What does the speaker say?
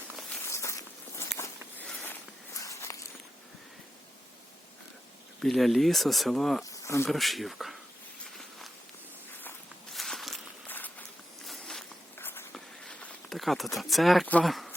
Біля лісу село Андрушівка. Така тут церква.